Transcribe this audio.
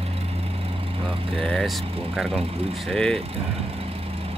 Oh guys, bongkar kok mburi sik.